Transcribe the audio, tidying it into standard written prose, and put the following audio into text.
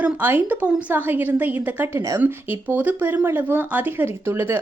5 பவுண்ட்ஸாக இருந்த இந்த கட்டணம் இப்போது பெருமளவு அதிகரித்துள்ளது.